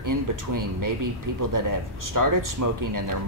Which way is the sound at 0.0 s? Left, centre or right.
Right.